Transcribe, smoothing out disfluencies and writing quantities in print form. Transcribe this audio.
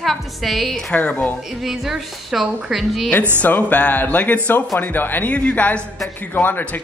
Have to say, terrible. These are so cringy. It's so bad. Like, it's so funny though. Any of you guys that could go on our TikTok